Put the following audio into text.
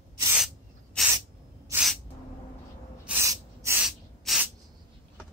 (no speech)